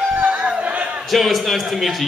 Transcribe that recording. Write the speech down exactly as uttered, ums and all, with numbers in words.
Joe, it's nice to meet you.